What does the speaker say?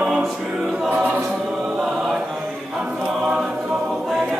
True love, true love, I'm gonna go away.